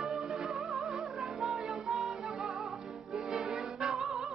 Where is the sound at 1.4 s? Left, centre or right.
Centre.